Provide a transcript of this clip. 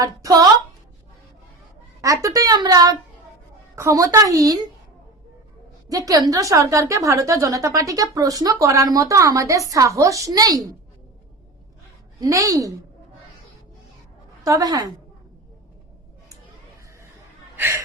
ব্যর্থ, এতটাই আমরা ক্ষমতাহীন যে কেন্দ্র সরকারকে, ভারতীয় জনতা পার্টিকে প্রশ্ন করার মতো আমাদের সাহস নেই, নেই। তবে হ্যাঁ,